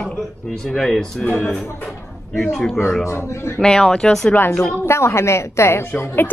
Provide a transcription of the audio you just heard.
你现在也是 YouTuber 了？没有，就是乱录，但我还没对。哎。